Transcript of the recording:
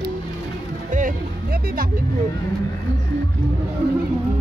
Ngerti ta, Bu?